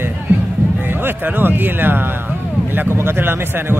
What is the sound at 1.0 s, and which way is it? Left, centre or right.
Speech, right.